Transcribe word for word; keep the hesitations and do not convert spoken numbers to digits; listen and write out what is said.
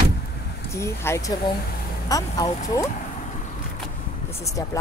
die Halterung am Auto. Das ist der blaue.